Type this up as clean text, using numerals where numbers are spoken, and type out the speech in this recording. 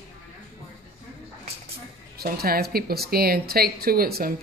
Sometimes people's skin take to it, some